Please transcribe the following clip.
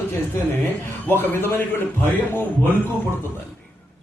చేస్తేనే ఒక విధమైనటువంటి భయము, వణుకు పుడుతుందండి.